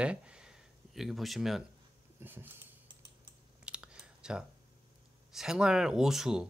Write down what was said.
여기 보시면 자, 생활 오수.